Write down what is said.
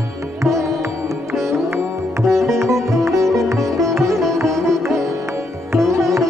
(no speech)